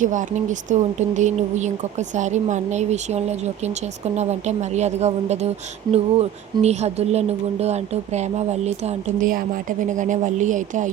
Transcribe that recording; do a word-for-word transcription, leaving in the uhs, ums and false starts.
Warning ఇస్తూ ఉంటుంది. నువ్వు ఇంకొకసారి మా అన్నయ్య విషయంలో జోక్యం చేసుకున్నావంటే మర్యాదగా ఉండదు. నువ్వు నీ హద్దుల్లో నువ్వు ఉండు అంటూ ప్రేమ వల్లితో అంటుంది. ఆ మాట వినగానే వల్లి అయితే.